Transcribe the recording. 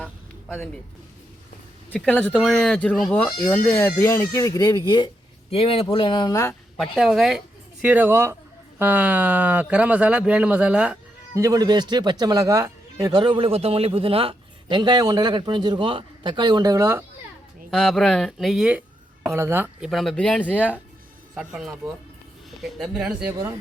வா தம்பி. சிக்கன்லாம் சுத்தமாக வச்சுருக்கோம். இப்போ இது வந்து பிரியாணிக்கு, இது கிரேவிக்கு தேவையான பொருள் என்னென்னா பட்டை வகை, சீரகம், கரம் மசாலா, பிரியாணி மசாலா, இஞ்சி பூண்டு பேஸ்ட்டு, பச்சை மிளகாய், இது கருவேப்பிலை, கொத்தமல்லி, புதினா, வெங்காயம் 1.5 கிலோ கட் பண்ணி வச்சுருக்கோம், தக்காளி 1.5 கிலோ, அப்புறம் நெய், அவ்வளோதான். இப்போ நம்ம பிரியாணி செய்ய ஸ்டார்ட் பண்ணலாம். இப்போது ஓகே, தம் பிரியாணி செய்ய போகிறோம்.